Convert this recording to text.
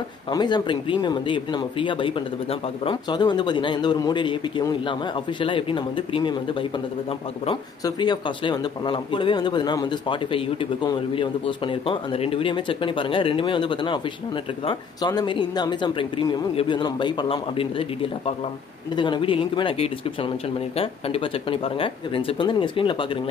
Amazon prime premium வந்து எப்படி நம்ம ஃப்ரீயாக பை பண்ணுறது பற்றி தான் பார்க்க போகிறோம். ஸோ அது வந்து பார்த்தீங்கன்னா எந்த ஒரு மோடட் ஏபிகேவும் இல்லாமல் அஃபிஷியலாக எப்படி நம்ம வந்து ப்ரீமியம் வந்து பை பண்ணுறது பற்றி தான் பார்க்க போகிறோம். So free of காஸ்ட்லேயே வந்து பண்ணலாம். கூடவே வந்து பார்த்தீங்கன்னா வந்து ஸ்பாட்டிஃபை, யூடியூபுக்கும் ஒரு வீடியோ வந்து போஸ்ட் பண்ணியிருக்கோம். அந்த ரெண்டு வீடியோமே செக் பண்ணி பாருங்க. ரெண்டுமே வந்து பார்த்தீங்கன்னா அஃபிஷியலான ட்ரிக் தான். ஸோ அந்த மாதிரி இந்த அமேசான் பிரைம் ப்ரீமியமும் எப்படி வந்து நம்ம பை பண்ணலாம் அப்படின்றத டீட்டெயிலாக பார்க்கலாம். இதுக்கான வீடியோ லிங்க்குமே நான் கீழே டிஸ்கிரிப்ஷன் மென்ஷன் பண்ணியிருக்கேன். கண்டிப்பாக செக் பண்ணி பாருங்க. ஃப்ரெண்ட்ஸ், இப்போ வந்து நீங்கள் ஸ்க்ரீனில் பார்க்குறீங்களா?